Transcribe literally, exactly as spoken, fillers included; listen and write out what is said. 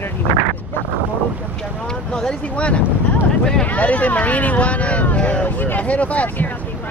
No, that is iguana. That is a marine iguana uh, ahead of us.